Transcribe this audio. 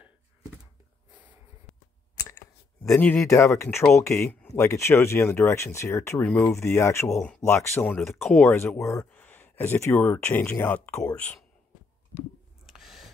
Then you need to have a control key, like it shows you in the directions here, to remove the actual lock cylinder, the core as it were, as if you were changing out cores.